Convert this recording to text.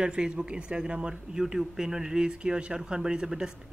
Facebook, Instagram और YouTube पे इन्होंने रिलीज़ किया और शाहरुख खान बड़ी ज़बरदस्त।